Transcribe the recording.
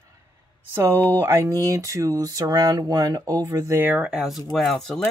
So I need to surround one over there as well. So